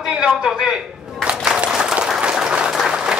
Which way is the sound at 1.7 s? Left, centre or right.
Centre.